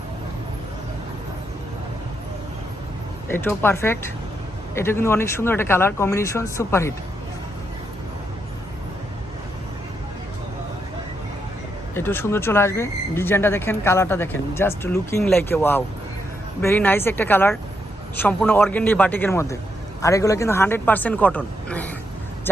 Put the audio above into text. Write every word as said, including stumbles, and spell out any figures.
এটাও পারফেক্ট। এটা কিন্তু অনেক সুন্দর একটা colour combination, super hit. এটাও সুন্দর চলে আসবে। ডিজাইনটা দেখেন, কালারটা দেখেন, just looking like a wow, very nice একটা কালার, সম্পূর্ণ অর্গেন্ডি বাটিকের মধ্যে। আর এগুলো কিন্তু hundred percent cotton.